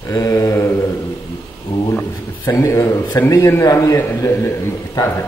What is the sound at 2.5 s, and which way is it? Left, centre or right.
A man's voice, left.